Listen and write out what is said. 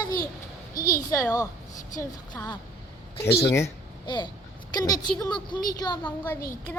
이게 있어요. 10층 석탑. 근데 개성에? 예. 근데 지금은 국립중앙박물관에 있긴.